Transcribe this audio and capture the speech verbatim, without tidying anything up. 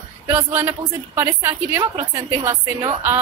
Byla zvolena pouze padesáti dvěma procenty hlasy, no a